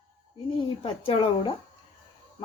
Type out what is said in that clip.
ഇനി ഈ പച്ചമുളക് കൂടെ.